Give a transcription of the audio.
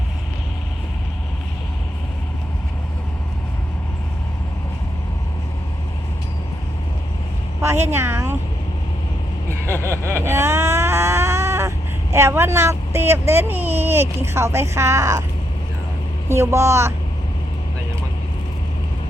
พ่อเฮ็ดหยัง แอบว่านับตีบเด้นี่ กินข้าวไปค่ะ หิวบอ แต่ยังมากิน